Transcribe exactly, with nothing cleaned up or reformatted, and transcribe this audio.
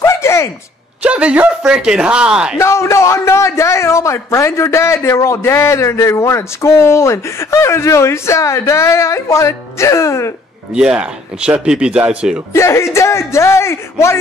Squid Games! Jeffy, you're freaking high! No, no, I'm not, Daddy. And all my friends are dead. They were all dead, and they weren't at school, and I was really sad, Daddy. I wanted to... Yeah, and Chef Pee Pee died too. Yeah, he did, Daddy! Why do